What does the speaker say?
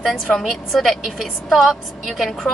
From it so that if it stops, you can crawl.